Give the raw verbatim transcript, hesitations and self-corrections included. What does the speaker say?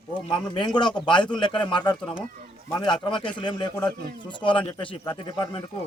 ఓ మమ్మల్ని మేము కూడా ఒక బాధితులు లెక్కనే మాట్లాడుతున్నాము. మా మీద అక్రమ కేసులు ఏం లేకుండా చూసుకోవాలని చెప్పేసి ప్రతి డిపార్ట్మెంట్కు.